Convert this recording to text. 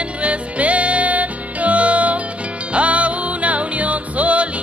Respeto a una unión.